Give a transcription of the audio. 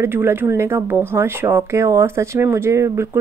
झूला झूलने का बहुत शौक है और सच में मुझे बिल्कुल।